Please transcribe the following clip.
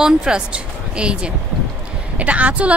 Contrast, এই যে এটা আঁচল।